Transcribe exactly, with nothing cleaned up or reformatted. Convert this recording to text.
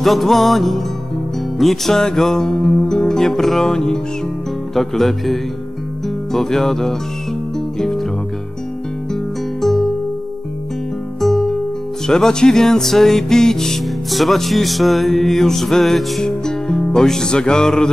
Do dłoni, niczego nie bronisz, tak lepiej powiadasz i w drogę. Trzeba ci więcej pić, trzeba ciszej już wyć, boś za gardłem.